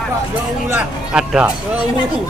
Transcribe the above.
Jauh lah. Ada. Jauh.